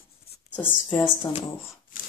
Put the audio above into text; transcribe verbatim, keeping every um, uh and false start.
Das wär's dann auch.